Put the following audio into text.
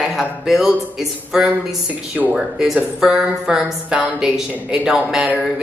I have built is firmly secure. There's a firm, firm foundation. It don't matter if